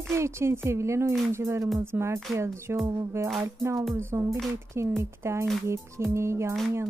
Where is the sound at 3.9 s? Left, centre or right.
Right.